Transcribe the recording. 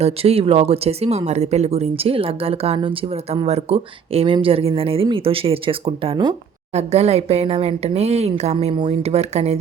ఈ వ్లాగ్ వచ్చేసి మా మరిది పెళ్లి గురించి, లగ్గాల కాడ నుంచి వ్రతం వరకు ఏమేం జరిగిందనేది మీతో షేర్ చేసుకుంటాను. లగ్గాలు అయిపోయిన వెంటనే ఇంకా మేము ఇంటి వర్క్ అనేది